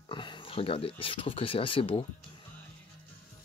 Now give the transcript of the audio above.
Regardez, je trouve que c'est assez beau.